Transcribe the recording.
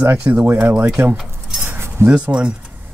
Actually the way I like them. This one.